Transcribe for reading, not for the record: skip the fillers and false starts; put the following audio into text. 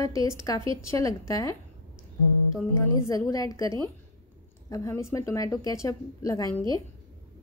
Test काफ़ी अच्छा लगता है, तो मेयोनीज़ ज़रूर ऐड करें। अब हम इसमें टोमेटो केचप लगाएंगे।